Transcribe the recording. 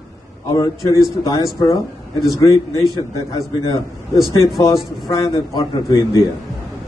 Our cherished diaspora and this great nation that has been a steadfast friend and partner to India.